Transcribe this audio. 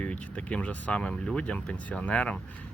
Таким же самим людям, пенсіонерам.